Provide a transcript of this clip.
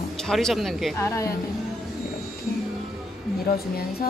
자리 잡는 게. 알아야 돼. 이렇게 밀어주면서.